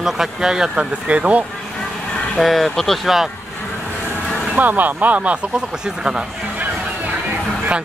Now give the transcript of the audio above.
の掛け合いだったんですけれども、今年はまあまあまあまあそこそこ静かな感じ。